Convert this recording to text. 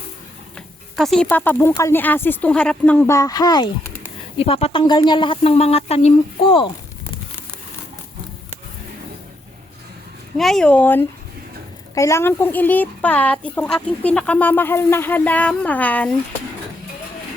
Kasi ipapabungkal ni Asis tong harap ng bahay. Ipapatanggal niya lahat ng mga tanim ko. Ngayon, kailangan kong ilipat itong aking pinakamamahal na halaman.